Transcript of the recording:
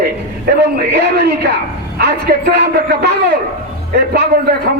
এবং আমেরিকা আজকে ট্রাম্প একটা পাগল, এই পাগলটা।